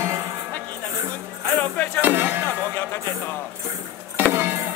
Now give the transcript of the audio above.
还有八车大大桥太济。